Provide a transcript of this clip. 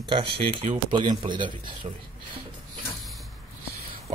Encaixei aqui o plug and play da vida. Deixa eu ver.